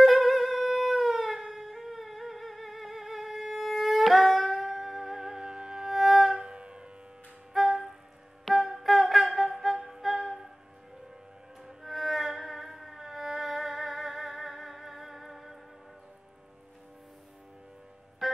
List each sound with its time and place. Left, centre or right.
0.0 s music: centre
5.9 s music: centre
6.3 s siren: right
7.5 s music: centre
8.5 s wind instrument: centre
9.8 s music: centre
10.0 s music: centre
11.6 s music: centre
18.2 s music: centre